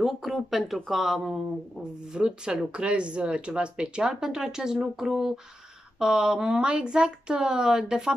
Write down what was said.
Lucru, pentru că am vrut să lucrez ceva special pentru acest lucru. Mai exact, de fapt,